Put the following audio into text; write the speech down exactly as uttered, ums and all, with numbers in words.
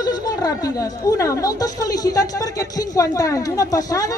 Coses molt ràpides. Una, moltes felicitats per aquests cinquanta anys. Una passada.